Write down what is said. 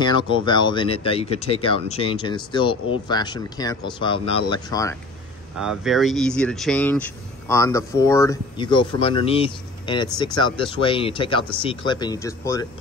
Mechanical valve in it that you could take out and change, and it's still old-fashioned mechanical valve, not electronic. Very easy to change. On the Ford, you go from underneath and it sticks out this way, and you take out the C-clip and you just pull